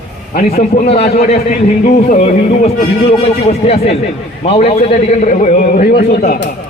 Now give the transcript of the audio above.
आणि संपूर्ण राजवाडे असतील, हिंदू लोकांची वस्ती असेल, मावळ्यांचा त्या ठिकाणी रहिवास होता.